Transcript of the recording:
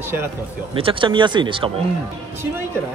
仕上がってますよ。めちゃくちゃ見やすいね、しかも。うん、一番いいんじゃな